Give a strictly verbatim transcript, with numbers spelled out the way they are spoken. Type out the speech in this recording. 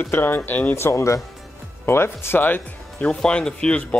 Trunk, and it's on the left side. You'll find the fuse box.